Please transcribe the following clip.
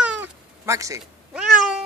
Maxi.